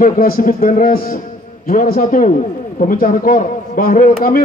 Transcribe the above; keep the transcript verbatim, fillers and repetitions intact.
Kelas Speed Bandress juara satu pemecah rekor Bahrul Kamil.